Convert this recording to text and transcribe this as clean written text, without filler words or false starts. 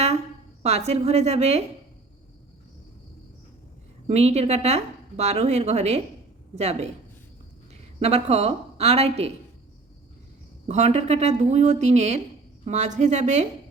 পাঁচের ঘরে যাবে, মিনিটের কাঁটা 12-এর ঘরে যাবে। নাম্বার খ, আড়াইটে, ঘন্টার কাঁটা 2 ও 3-এর মাঝে যাবে।